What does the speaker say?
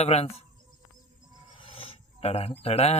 Friends,